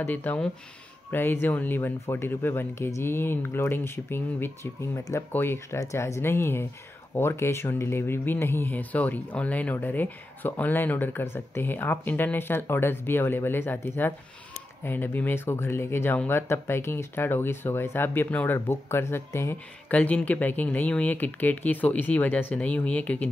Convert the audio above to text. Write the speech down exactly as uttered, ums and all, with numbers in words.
देता हूँ। प्राइस है only one forty रुपये one K G, including shipping, with shipping, मतलब कोई एक्स्ट्रा चार्ज नहीं है और cash on delivery भी नहीं है। Sorry, online order है, so online order कर सकते हैं आप। इंटरनेशनल ऑर्डर्स भी अवेलेबल है साथ ही साथ। एंड अभी मैं इसको घर लेके जाऊंगा तब पैकिंग स्टार्ट होगी। सो गाइस आप भी अपना ऑर्डर बुक कर सकते हैं। कल जिनके पैकिंग नहीं हुई है किटकेट की, सो इसी वजह से नहीं हुई है क्योंकि।